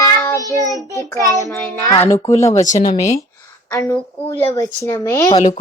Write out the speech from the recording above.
అభివృద్ధికరమైన అనుకూల వచనమే. అనుకూల వచనమే.